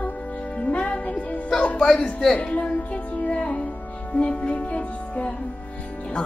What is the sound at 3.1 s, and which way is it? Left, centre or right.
Music, left.